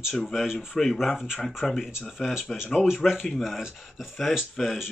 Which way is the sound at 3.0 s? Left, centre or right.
Centre.